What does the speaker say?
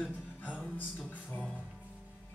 Han står kvar.